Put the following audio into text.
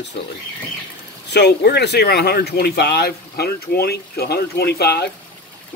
Instantly. So we're going to say around 125, 120 to 125.